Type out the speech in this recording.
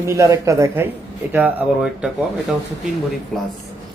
Similar একটা দেখাই, এটা আবার ওয়েটটা কম, এটা হচ্ছে 3 ভরি প্লাস।